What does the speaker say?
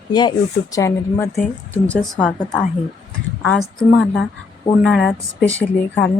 या यूट्यूब चॅनलमध्ये तुमचं स्वागत आहे. आज तुम्हाला उन्हाळ्यात स्पेशली घालण्या.